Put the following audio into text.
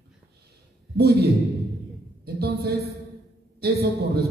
Muy bien. Entonces, eso con respecto.